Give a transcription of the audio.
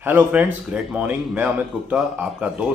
Hello friends, great morning. मैं अमित गुप्ता, आपका दोस्त।